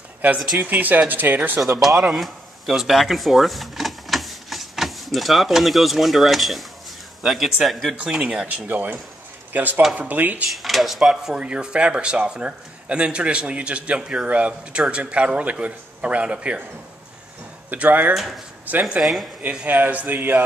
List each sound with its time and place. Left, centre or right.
0.2 s speech: right
2.1 s speech: centre
8.0 s speech: centre
8.5 s speech: right
10.6 s speech: centre
11.3 s speech: centre
17.6 s speech: right
18.9 s speech: centre
19.5 s speech: right